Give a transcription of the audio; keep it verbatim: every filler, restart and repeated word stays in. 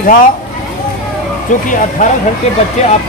था क्योंकि अठारह घंटे बच्चे आप।